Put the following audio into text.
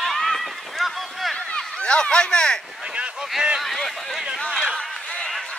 Cuidado, Jaime. Venga, Jorge.